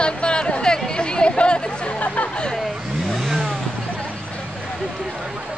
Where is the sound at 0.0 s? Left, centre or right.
Left.